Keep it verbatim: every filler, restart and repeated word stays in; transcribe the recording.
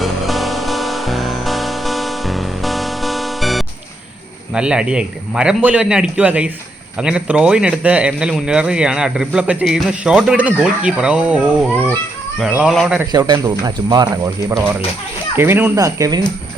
നല്ല അടിയായിട്ട് മരം പോലെ തന്നെ അടിക്കുക ഗൈസ്. അങ്ങനെ ത്രോയിനെടുത്ത് എം എൽ മുന്നേറുകയാണ്. ആ ഡ്രിബിളൊക്കെ ചെയ്യുന്നു, ഷോട്ട് വിടുന്നു ഗോൾ കീപ്പർ. ഓ ഓ ഓ വെള്ളമുള്ളവിടെ രക്ഷപ്പെട്ടെന്ന് തോന്നുന്നു. ആ ചുമ്മാ പറഞ്ഞ ഗോൾ കീപ്പർ ഓവറല്ലേ. കെവിനുണ്ട്, കെവിൻ.